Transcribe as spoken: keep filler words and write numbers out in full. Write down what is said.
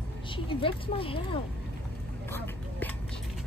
She ripped my hair out.